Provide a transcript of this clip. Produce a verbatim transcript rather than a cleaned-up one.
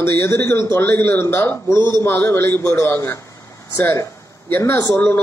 அந்த எதிரிகள் தொல்லைகள் இருந்தால் முழுவதுமாக விலகி போயிடுவாங்க. சரி, என்ன சொல்லணும்?